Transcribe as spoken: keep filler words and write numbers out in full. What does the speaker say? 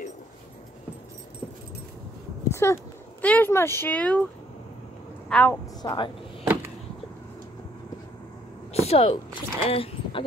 There's my shoe outside. Soaked. Eh, I